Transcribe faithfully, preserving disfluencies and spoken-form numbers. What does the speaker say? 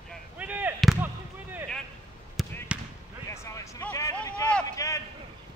Win it! Fucking win it! Again. Big. Yes, Alex, and again, and again, and again.